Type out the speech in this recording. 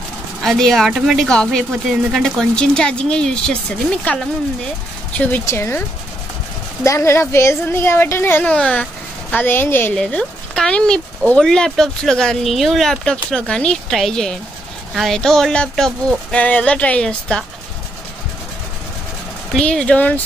అది automatic of అయిపోతుంది, ఎందుకంటే కొంచెం ఛార్జింగే యూజ్ చేస్తుంది. మీ కళ్ళ ముందే చూపించాను, దాంట్లో నా ఫేస్ ఉంది కాబట్టి నేను అదేం చేయలేదు. కానీ మీ ఓల్డ్ ల్యాప్టాప్స్లో కానీ న్యూ ల్యాప్టాప్స్లో కానీ ట్రై చేయండి. అదైతే ఓల్డ్ ల్యాప్టాప్, నేను ఏదో ట్రై చేస్తా. Please don't.